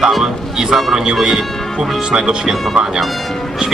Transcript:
I zabroniły jej publicznego świętowania.